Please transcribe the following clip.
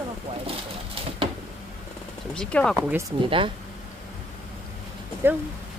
좀 씻겨갖고 오겠습니다. 뿅.